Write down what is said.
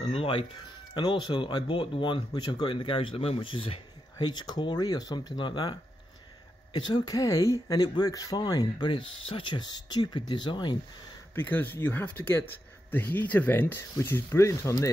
And light. And also I bought the one which I've got in the garage at the moment, which is a Hcori or something like that. It's okay and it works fine, but it's such a stupid design because you have to get the heater vent, which is brilliant on this.